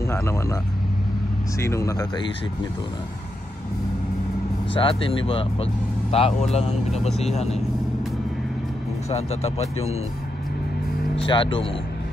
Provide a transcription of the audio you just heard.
Nga naman na sinong nakakaisip nito na sa atin, di ba, pag tao lang ang binabasihan eh, kung saan tatapat yung shadow mo.